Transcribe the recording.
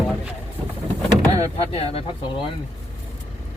ได้ใบพัดเนี่ยใบพัด200นั่นนี่